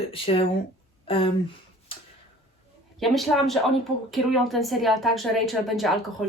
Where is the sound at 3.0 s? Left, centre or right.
Centre.